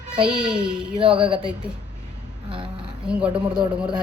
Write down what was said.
ಕೈ ಇದು ಆಗಾಕತ್ತೈತಿ. ಹಿಂಗೆ ಒಡ್ಡು ಮುರ್ದು ಒಡ್ಡು ಮುರ್ದು.